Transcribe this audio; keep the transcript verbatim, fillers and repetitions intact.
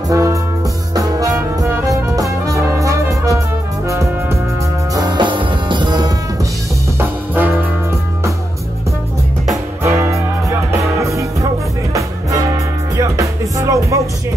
Yeah, we keep coasting. Yeah, it's slow motion.